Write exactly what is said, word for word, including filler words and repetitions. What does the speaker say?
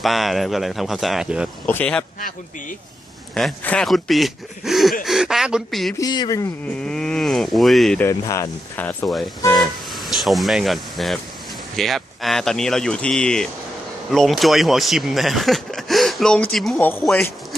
ป้านะครับกำลังทำความสะอาดอยู่ครับโอเคครับ ห้าคุณปี ฮะห้าคุณปี ห้าคุณปีพี่เป็นอืมอุ้ยเดินผ่านขาสวยนะชมแม่งก่อนนะครับโอเคครับอ่าตอนนี้เราอยู่ที่ โรงจอยหัวคิมนะ โรงจิมหัวควย